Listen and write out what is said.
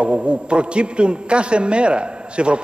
Αγωγού προκύπτουν κάθε μέρα σε ευρωπαϊκό.